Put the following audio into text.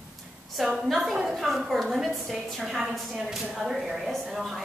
So nothing in the Common Core limits states from having standards in other areas, and Ohio